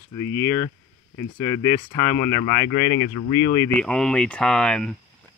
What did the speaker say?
Of the year. And so this time when they're migrating is really the only time.